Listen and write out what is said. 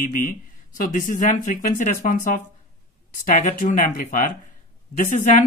dB. So this is an frequency response of stagger tuned amplifier. This is an